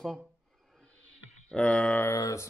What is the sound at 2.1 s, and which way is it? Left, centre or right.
Mantra, left.